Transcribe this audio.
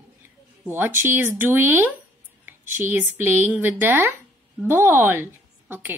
What she is doing? She is playing with the ball. Okay.